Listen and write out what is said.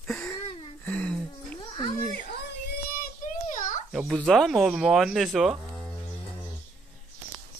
Ama o yürüyebiliyor. Ya buzağı mı oğlum, o annesi o.